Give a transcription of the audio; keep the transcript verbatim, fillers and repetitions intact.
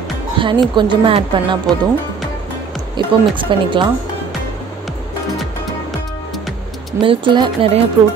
Honey கொஞ்சமாக add பண்ணால் போதும். இப்போ மிக்ஸ் பண்ணிக்கலாம். மில்கில் நிறைய ப்ரோட்டீன்.